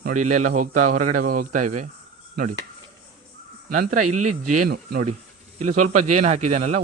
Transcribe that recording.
ನೋಡಿ, ಇಲ್ಲೆಲ್ಲ ಹೋಗ್ತಾ ಹೊರಗಡೆ ಹೋಗ್ತಾ ಇವೆ ನೋಡಿ. ನಂತರ ಇಲ್ಲಿ ಜೇನು ನೋಡಿ, ಇಲ್ಲಿ ಸ್ವಲ್ಪ ಜೇನು ಹಾಕಿದ್ದೇನಲ್ಲ.